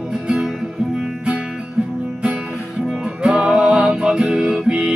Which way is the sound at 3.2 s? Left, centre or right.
Centre.